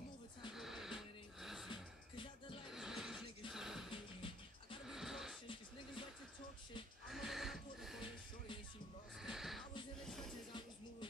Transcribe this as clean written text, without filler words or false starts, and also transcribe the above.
Move a type of way, boy, it ain't easy. 'Cause out the light is these niggas tryna be me. I gotta be cautious, 'cause niggas like to talk shit. I remember when I pulled up on this shorty and she lost it. I was in the trenches, I was moving.